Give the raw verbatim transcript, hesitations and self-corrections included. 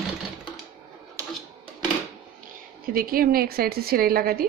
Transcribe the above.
फिर देखिए हमने एक साइड से सिलाई लगा दी।